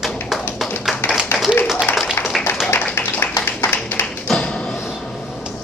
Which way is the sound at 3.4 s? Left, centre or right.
Left.